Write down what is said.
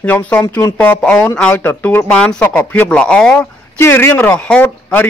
ខ្ញុំសូមជូនពរប្អូនឲ្យទទួលបានសុខភាពល្អជារៀងរហូត។